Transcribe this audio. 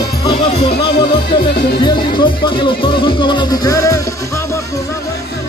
Aguas con agua, no te me confíes, mi compa, que los toros son como las mujeres. Aguas con agua.